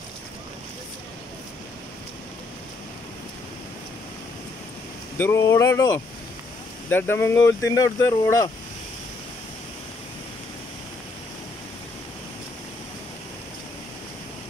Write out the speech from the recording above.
ഇത് റോഡാട്ടോ, ദഡ്ഡമംഗോലത്തിന്റെ അവിടുത്തെ റോഡാ.